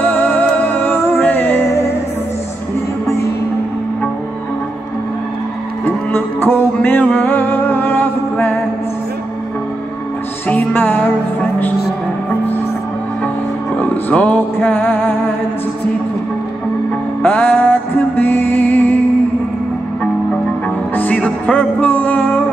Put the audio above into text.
Rescue me. In the cold mirror of a glass, I see my reflection pass. Well, there's all kinds of people I can be. See the purple.